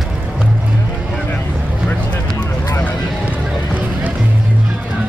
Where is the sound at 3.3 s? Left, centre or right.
Right.